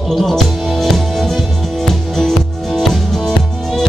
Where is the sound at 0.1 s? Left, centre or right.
Centre.